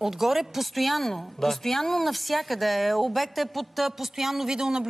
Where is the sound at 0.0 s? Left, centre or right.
Centre.